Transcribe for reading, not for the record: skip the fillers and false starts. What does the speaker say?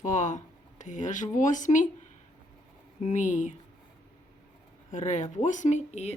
Фа теж восьмі, мі, ре восьмі і